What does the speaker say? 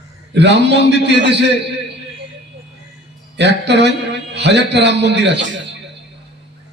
রাম মন্দির তো এদেশে একটা নয়, হাজারটা রাম মন্দির আছে।